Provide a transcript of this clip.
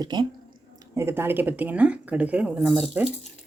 இருக்கேன். இதுக்கு தாளிக்க பார்த்திங்கன்னா கடுகு, உளுந்தம்பருப்பு,